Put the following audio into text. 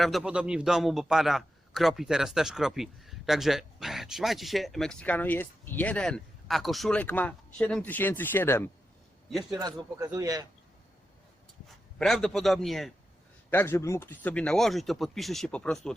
Prawdopodobnie w domu, bo pada, kropi, teraz też kropi. Także trzymajcie się, Mexicano jest jeden, a koszulek ma 7007. Jeszcze raz wam pokazuję. Prawdopodobnie tak, żeby mógł ktoś sobie nałożyć, to podpiszę się po prostu.